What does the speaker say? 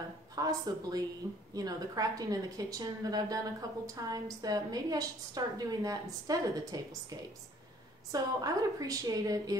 Possibly, you know, the crafting in the kitchen that I've done a couple times, that maybe I should start doing that instead of the tablescapes. So I would appreciate it.